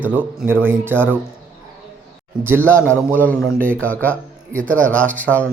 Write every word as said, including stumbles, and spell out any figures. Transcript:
నిర్వహించారు. జిల్లా నలుమూలల నుండే కాక ఇతర రాష్ట్రాల.